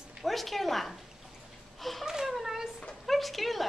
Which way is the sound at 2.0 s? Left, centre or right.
Centre.